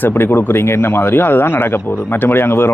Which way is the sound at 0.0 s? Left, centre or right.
Left.